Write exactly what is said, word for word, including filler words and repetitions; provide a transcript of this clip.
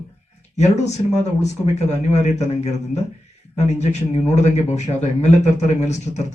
ಎರಡೂ ಸಿನಿಮಾದ ಉಳಿಸ್ಕೋಬೇಕಾದ ಅನಿವಾರ್ಯತೆ ನಂಗಿರೋದ್ರಿಂದ ನಾನು ಇಂಜೆಕ್ಷನ್ ನೀವು ನೋಡ್ದಂಗೆ ಬಹುಶಃ ಅದು M L A ತರ್ತಾರೆ, ಮಿನಿಸ್ಟರ್ ತರ್ತಾರೆ.